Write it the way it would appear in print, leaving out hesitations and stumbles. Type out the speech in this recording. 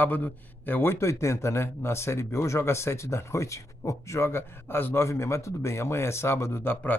É 8h80, né? Na Série B. Ou joga às 7 da noite, ou joga às 9h30. Mas tudo bem, amanhã é sábado, dá para.